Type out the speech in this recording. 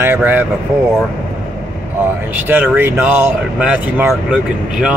I ever have before. Instead of reading all Matthew, Mark, Luke, and John.